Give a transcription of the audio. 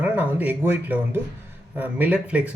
நான் வந்து எக் ஒயிட்டில் வந்து மில்லட் ஃப்ளேக்ஸ்.